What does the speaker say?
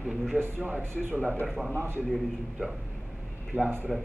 Une gestion axée sur la performance et les résultats. Plan stratégique.